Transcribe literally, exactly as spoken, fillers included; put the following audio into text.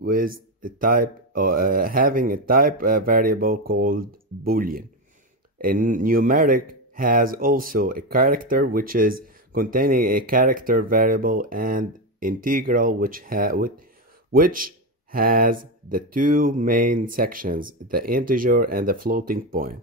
with a type uh, having a type uh, variable called boolean. A numeric has also a character which is containing a character variable, and integral which ha which has the two main sections, the integer and the floating point.